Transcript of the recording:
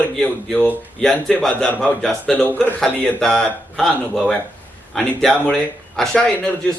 वर्गीय उद्योग यांचे बाजारभाव जास्त लवकर खाली येतात, हा अनुभव आहे. आणि त्यामुळे अशा एनर्जी.